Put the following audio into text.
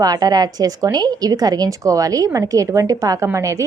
Water add చేసుకొని ఇవి కరిగించుకోవాలి. మనకి ఎటువంటి పాకం అనేది